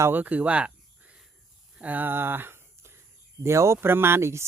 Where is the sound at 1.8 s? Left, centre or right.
Right.